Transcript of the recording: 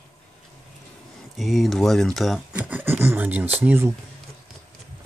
И два винта, один снизу.